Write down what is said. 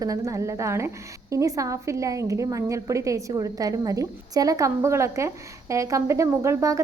നല്ലതാണ്. ഇനി സാഫില്ല എങ്കിൽ മഞ്ഞൾപ്പൊടി തേച്ച് കൊടുത്താലും മതി. ചില കമ്പുകളൊക്കെ കമ്പിന്റെ മുകൾ ഭാഗത്ത്.